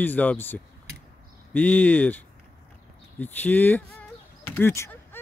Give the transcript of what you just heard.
İzle abisi. 1, 2, 3.